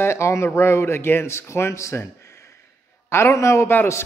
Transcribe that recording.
On the road against Clemson. I don't know about a